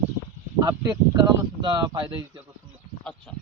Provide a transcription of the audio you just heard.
आपटेक करायला सुद्धा फायदा आहे याच्यापासून. अच्छा.